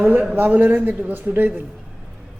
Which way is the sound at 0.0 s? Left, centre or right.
Right.